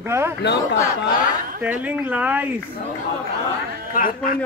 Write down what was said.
No, Papa. Telling lies. Open.